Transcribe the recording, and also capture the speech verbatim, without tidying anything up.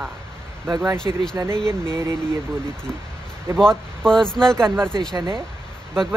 भगवान श्री कृष्ण ने ये मेरे लिए बोली थी। ये बहुत पर्सनल कन्वर्सेशन है। भगवान।